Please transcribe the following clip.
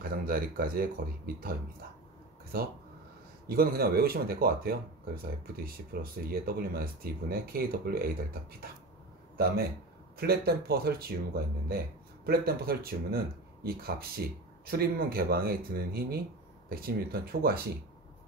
가장자리까지의 거리 미터입니다. 그래서 이거는 그냥 외우시면 될 것 같아요. 그래서 FDC 플러스 2의 W-D분의 KWA 델타 P다. 그 다음에 flap damper 설치 유무가 있는데, flap damper 설치 유무는 이 값이 출입문 개방에 드는 힘이 110N 초과 시.